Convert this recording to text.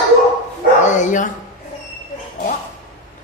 Olha aí, ó. Ó.